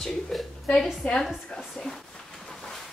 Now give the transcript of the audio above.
Stupid. They just sound disgusting.